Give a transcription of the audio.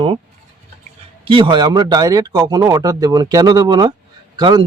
কি হয়, আমরা ডাইরেক্ট কখনো ওয়াটার দেবো না। কেন দেবো না? কারণ